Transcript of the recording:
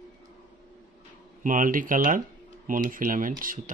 Multi colour monofilament সুতা।